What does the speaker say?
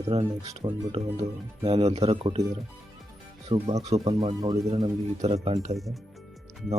Next ಬಂದ್ಬಿಟ್ಟು ಒಂದು manual ಥರ ಕೊಟ್ಟಿದ್ದಾರೆ. So box open ಮಾಡಿ ನೋಡಿದರೆ ನಮಗೆ ಈ ಥರ ಕಾಣ್ತಾ ಇದೆ. ನಾವು.